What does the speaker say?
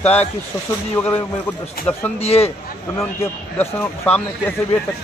बताया कि ससुर जी वगैरह मेरे को दर्शन दिए तो मैं उनके दर्शन सामने कैसे बैठ सकता।